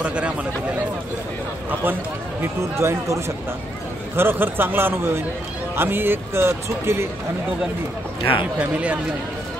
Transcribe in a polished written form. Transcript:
प्रकारे आम्हाला दिलेला आहे. आपण ही टूर जॉईन करू शकता. खरोखर चांगला अनुभव आहे. आम्ही एक चूक केली आम्ही दोघांनी, आम्ही फॅमिली आणली नाही.